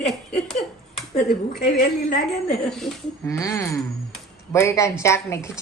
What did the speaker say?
પછી ભૂખે વહેલી લાગે ને. બે ટાઈમ શાક ને ખીચડી.